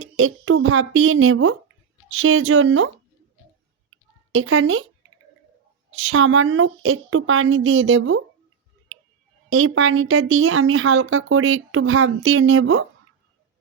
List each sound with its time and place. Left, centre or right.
0.0 s a woman's voice: right
3.8 s a sound: right
5.9 s a woman's voice: right
9.5 s a woman's voice: right